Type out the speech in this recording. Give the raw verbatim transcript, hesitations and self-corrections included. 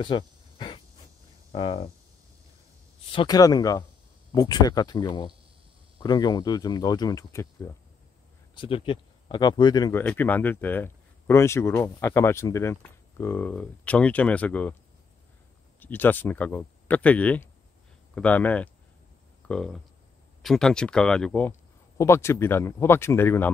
그래서 아, 석회라든가 목초액 같은 경우 그런 경우도 좀 넣어주면 좋겠고요. 그래서 저렇게 아까 보여드린 그 액비 만들 때 그런 식으로 아까 말씀드린 그 정육점에서 그 있지 않습니까? 그 빽대기, 그 다음에 그 중탕집 가가지고 호박즙이라는 호박즙 내리고 남.